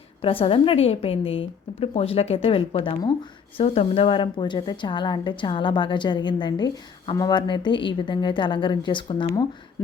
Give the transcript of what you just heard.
ప్రసాదం రెడీ అయిపోయింది. ఇప్పుడు పూజలకైతే వెళ్ళిపోదాము. సో 9వ వారం పూజ అయితే చాలా అంటే చాలా బాగా జరిగిందండి. అమ్మవారిని అయితే ఈ విధంగా అయితే అలంకరించేసుకున్నాము.